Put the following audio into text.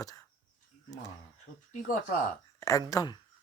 মা, সত্যি কথা? একদম।